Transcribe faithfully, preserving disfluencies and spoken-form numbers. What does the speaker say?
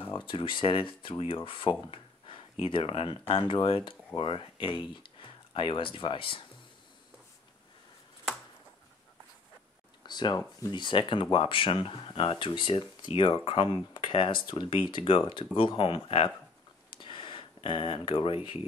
How to reset it through your phone, either an Android or a iOS device. So the second option uh, to reset your Chromecast would be to go to Google Home app and go right here.